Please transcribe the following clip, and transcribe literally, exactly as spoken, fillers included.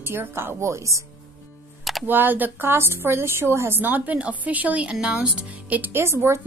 Your Cowboys. While the cast for the show has not been officially announced, it is worth